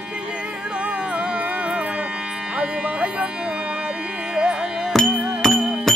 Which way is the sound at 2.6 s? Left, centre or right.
Right.